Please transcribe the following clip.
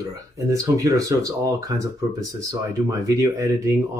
And this computer serves all kinds of purposes. So I do my video editing